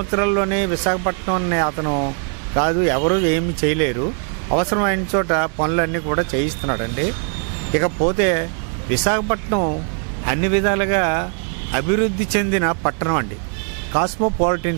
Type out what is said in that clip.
సంవత్సరాల్లోనే విశాఖపట్నాన్ని అతను కాదు ఎవరు ఏమి చేయలేరు. అవసరమైన చోట పనులన్నీ కూడా చేయిస్తున్నాడండి. ఇకపోతే విశాఖపట్నం అన్ని విధాలుగా అభివృద్ధి చెందిన పట్టణం అండి. కాస్మోపాలిటన్.